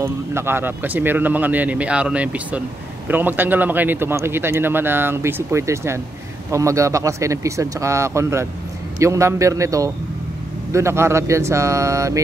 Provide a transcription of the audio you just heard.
Nakaharap kasi meron namang ano yan eh, may arrow na yung piston. Pero kung magtanggal naman kayo nito, makikita nyo naman ang basic pointers niyan. Pag magbaklas kayo ng piston tsaka conrod, yung number nito doon nakaharap yan sa main.